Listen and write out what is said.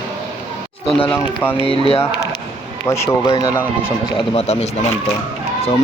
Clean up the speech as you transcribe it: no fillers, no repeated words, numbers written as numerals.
Ito na lang, pamilya. Pa sugar na lang, hindi siya masyado matamis naman to. So,